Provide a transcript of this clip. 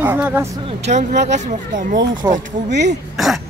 ჩემ ძმაკაცს მოხდა, მოუხდა ჩხუბი.